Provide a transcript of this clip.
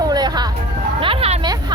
ดูเลยค่ะ น่าทานไหมคะ?